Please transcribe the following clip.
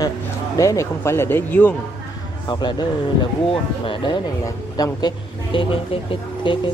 Đế này không phải là đế dương hoặc là đế là vua, mà đế này là trong cái.